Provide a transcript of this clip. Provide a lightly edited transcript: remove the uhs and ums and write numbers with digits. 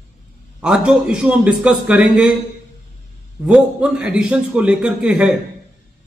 आज जो इशू हम डिस्कस करेंगे वो उन एडिशंस को लेकर के है।